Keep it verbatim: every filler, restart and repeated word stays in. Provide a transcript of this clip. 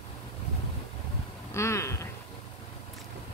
Mm.